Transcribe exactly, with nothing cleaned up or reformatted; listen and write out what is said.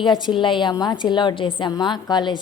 Chill అయ్యామా, chill out చేసామా college.